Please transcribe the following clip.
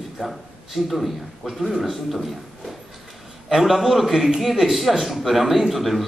Sintonia, costruire una sintonia. È un lavoro che richiede sia il superamento dello